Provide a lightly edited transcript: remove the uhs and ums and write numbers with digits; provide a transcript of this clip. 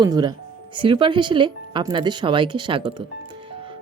বন্ধুরা, শ্রীরূপার হেসেলে আপনাদের সবাইকে স্বাগত।